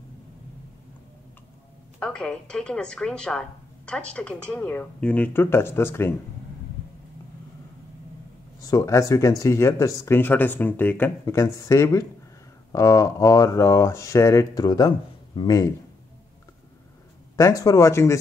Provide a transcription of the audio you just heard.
Okay, taking a screenshot. Touch to continue. You need to touch the screen. So as you can see here, the screenshot has been taken. You can save it or share it through the mail. Thanks for watching this.